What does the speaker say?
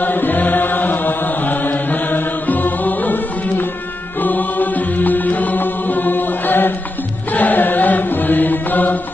على غصن كله.